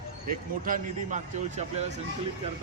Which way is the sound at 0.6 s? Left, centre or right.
Right.